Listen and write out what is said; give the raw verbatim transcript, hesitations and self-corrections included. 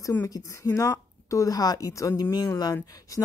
Still make it. He now told her it's on the mainland. She